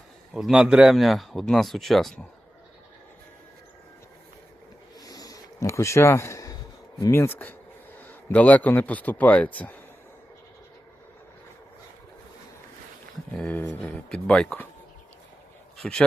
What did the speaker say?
Одна древня, одна сучасна. Хоча Мінськ далеко не поступається під байку. Хоча